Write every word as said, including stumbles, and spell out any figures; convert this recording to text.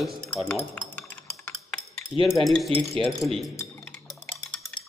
Or not. Here when you see it carefully,